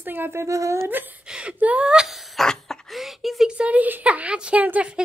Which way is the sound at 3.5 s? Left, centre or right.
Right.